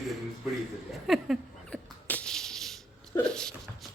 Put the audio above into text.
ಬಿಡಿ ಈ ಸರಿ.